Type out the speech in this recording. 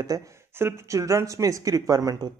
है, सिर्फ चिल्ड्रंस में इसकी रिक्वायरमेंट होती है।